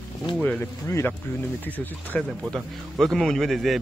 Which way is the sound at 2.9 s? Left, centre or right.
Centre.